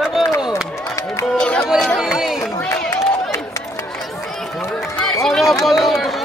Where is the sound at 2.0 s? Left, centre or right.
Centre.